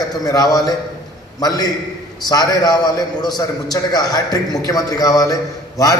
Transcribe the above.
నాయకత్వమే రావాలి, మళ్ళీ సారే రావాలి, మూడోసారి ముచ్చటగా హ్యాట్రిక్ ముఖ్యమంత్రి కావాలి. వారి.